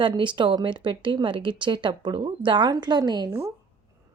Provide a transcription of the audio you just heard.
దాన్ని స్టవ్ మీద పెట్టి మరిగించేటప్పుడు దాంట్లో నేను.